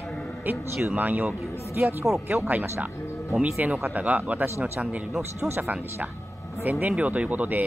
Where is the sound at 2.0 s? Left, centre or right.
Centre.